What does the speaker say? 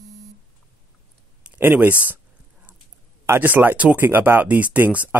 Anyways, I just like talking about these things. I